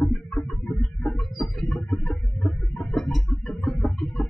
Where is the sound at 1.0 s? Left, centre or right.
Centre.